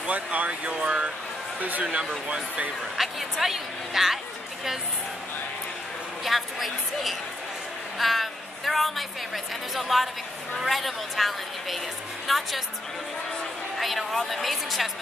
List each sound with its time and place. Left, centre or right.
0.0 s speech: right
1.6 s speech: right
3.0 s speech: centre
6.2 s a woman's voice: centre
13.7 s a woman's voice: centre